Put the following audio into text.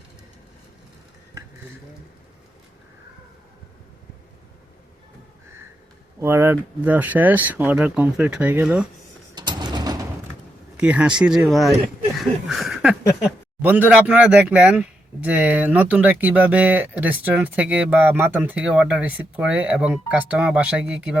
Order দেওয়া শেষ, order complete হয়ে গেল। কি হাসি রে ভাই। বন্ধুরা, আপনারা দেখলেন যে নতুনরা কিভাবে রেস্টুরেন্ট থেকে বা মাতাম থেকে অর্ডার রিসিভ করে এবং কাস্টমার বাসায় গিয়ে কিভাবে।